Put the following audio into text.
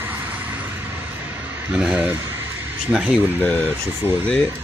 معناها باش نحيو ال chauffe-eau هذا.